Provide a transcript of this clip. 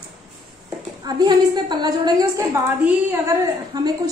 अभी हम इस पे पल्ला जोड़ेंगे, उसके बाद ही अगर हमें कुछ।